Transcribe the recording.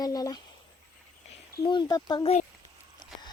म्हणून पप्पा घरी.